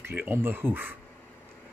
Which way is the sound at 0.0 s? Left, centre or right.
Right.